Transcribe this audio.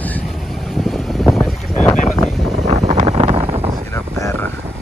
Sí, una perra.